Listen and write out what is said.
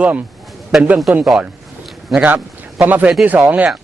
ร่วมเป็นเบื้องต้นก่อน นะครับพอมาเฟสที่2เนี่ย